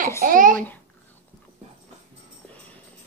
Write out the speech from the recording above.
Just one.